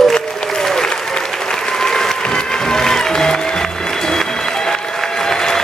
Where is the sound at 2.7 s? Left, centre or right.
Centre.